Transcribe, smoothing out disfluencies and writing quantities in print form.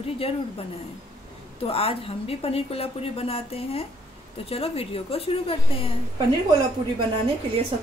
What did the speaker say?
ज़रूर बनाएं। तो आज हम भी पनीर कोल्हापुरी बनाते हैं। तो चलो वीडियो को शुरू करते हैं। पनीर कोल्हापुरी बनाने के लिए।